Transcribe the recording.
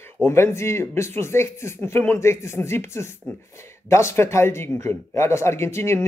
Und wenn sie bis zur 60., 65., 70. das verteidigen können, ja, dass Argentinien